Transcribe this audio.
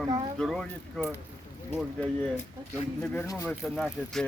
Здоров'ячко Бог дає, щоб не вернулося наше це.